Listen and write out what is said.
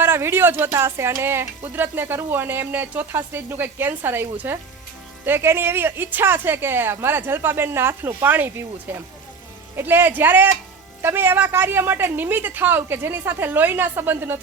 મારા વિડીયો જોતા હશે અને કુદરતને કરવું અને એમને ચોથા સ્ટેજનું કંઈક કેન્સર આવ્યું છે, તો એક એની એવી ઈચ્છા છે કે મારા જલપાબેનના હાથનું પાણી પીવું છે એમ. એટલે જ્યારે તમે એવા કાર્ય માટે નિમિત્ત થાવ કે જેની સાથે લોહીના સંબંધ નથી.